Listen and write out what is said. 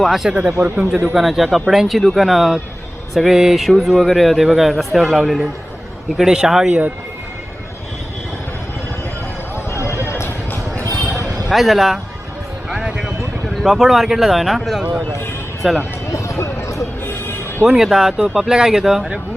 वास येतात त्या परफ्यूमच्या दुकानाच्या, कपड्यांची दुकानं, सगळे शूज वगैरे होते बघा रस्त्यावर लावलेले. इकडे शहाळी आहेत. काय झाला? क्रॉफर्ड मार्केटला जाऊया ना? चला. कोण घेता तो पपल्या? काय घेतं?